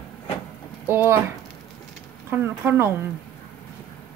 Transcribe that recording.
โอ้ ขนม